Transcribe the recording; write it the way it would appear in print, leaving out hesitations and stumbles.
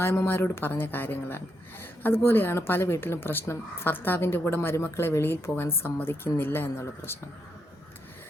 അമ്മായിമ്മമാരോട് പറഞ്ഞ കാര്യങ്ങളാണ്. അതുപോലെയാണ് പല വീട്ടിലും പ്രശ്നം, ഭർത്താവിന്റെ കൂടെ മരുമക്കളെ വെളിയിൽ പോകാൻ സമ്മതിക്കുന്നില്ല എന്നുള്ള പ്രശ്നം.